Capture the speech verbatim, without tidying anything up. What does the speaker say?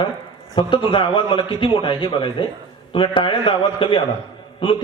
फक्त तुमचा आवाज मला किती मोठा आहे हे बघायचंय. तुमच्या टाळ्यांचा आवाज कमी आला म्हणून.